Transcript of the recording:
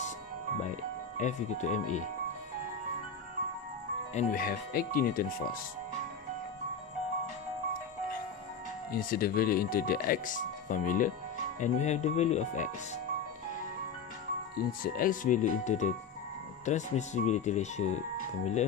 By F equal to ma. And we have 80 Newton force. Insert the value into the X formula and we have the value of X. Insert X value into the transmissibility ratio formula.